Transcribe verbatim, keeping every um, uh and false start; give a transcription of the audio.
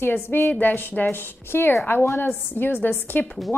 C S V dash dash. Here, I wanna use the skip